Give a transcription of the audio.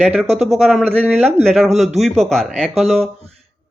Letter কত প্রকার আমরা জেনে নিলাম। লেটার হলো দুই প্রকার, এক হলো